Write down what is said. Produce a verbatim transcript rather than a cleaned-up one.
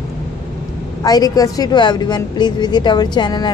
I request you to everyone, please visit our channel.